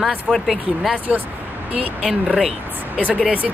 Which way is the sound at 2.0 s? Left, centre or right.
Centre.